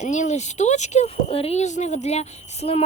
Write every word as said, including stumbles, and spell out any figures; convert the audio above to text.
Ні листочків різних для слимаків.